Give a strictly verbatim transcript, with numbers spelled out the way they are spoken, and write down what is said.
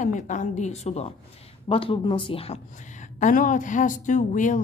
لما يبقى عندي صداع بطلب نصيحة. A نقط has to will.